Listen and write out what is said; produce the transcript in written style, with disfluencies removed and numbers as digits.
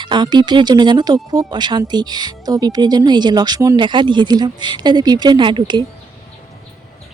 পিঁপড়ের জন্য জানো তো খুব অশান্তি, তো পিঁপড়ের জন্য এই যে লক্ষ্মণ রেখা দিয়ে দিলাম যাতে পিঁপড়ে না ঢুকে।